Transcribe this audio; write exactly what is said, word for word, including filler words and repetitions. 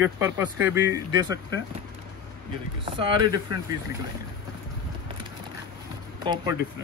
Gift purpose के भी दे सकते हैं। ये देखिए सारे डिफरेंट पीस निकलेंगे, प्रॉपर डिफरेंट।